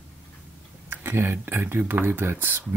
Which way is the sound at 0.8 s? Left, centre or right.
Right.